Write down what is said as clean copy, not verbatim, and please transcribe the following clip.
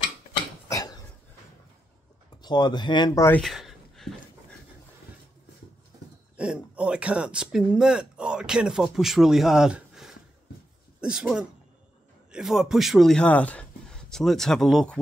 Apply the handbrake. And I can't spin that. Oh, I can if I push really hard. This one, if I push really hard. So let's have a look.